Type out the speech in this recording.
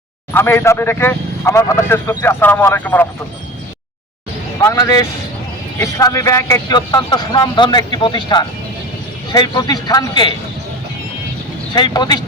আমি এই দাবি রেখে আমার কথা শেষ করছি। আসসালামু আলাইকুম রহমতুল্লাহ। বাংলাদেশ ইসলামী ব্যাংক একটি অত্যন্ত সুনামধন্য একটি প্রতিষ্ঠান। সেই প্রতিষ্ঠানকে।